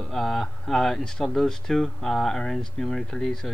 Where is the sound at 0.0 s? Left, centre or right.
Centre.